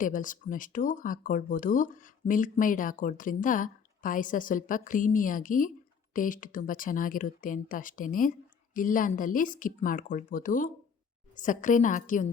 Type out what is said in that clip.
Table ಸ್ಪೂನಷ್ಟು ಹಾಕ್ಕೊಳ್ಬೋದು. Milk might ಹಾಕೋದ್ರಿಂದ ಪಾಯಸ ಸ್ವಲ್ಪ ಕ್ರೀಮಿಯಾಗಿ ಟೇಸ್ಟ್ ತುಂಬ ಚೆನ್ನಾಗಿರುತ್ತೆ ಅಂತ ಅಷ್ಟೇ. ಇಲ್ಲ ಅಂದಲ್ಲಿ ಸ್ಕಿಪ್ ಮಾಡ್ಕೊಳ್ಬೋದು. ಸಕ್ಕರೆನ ಹಾಕಿ.